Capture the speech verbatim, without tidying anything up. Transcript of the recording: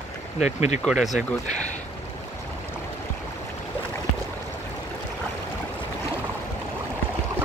Let me record as I go there.